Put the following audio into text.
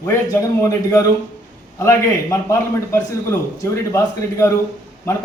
YS Jaganmohan Reddy గారు, అలాగే మన పార్లమెంటు పరిశీలకులు చెవిరెడ్డి భాస్కర్ రెడ్డి గారు, మన.